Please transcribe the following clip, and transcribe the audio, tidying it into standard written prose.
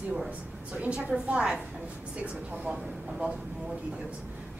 Sewers. So in chapter 5 and 6, we talk about a lot more details.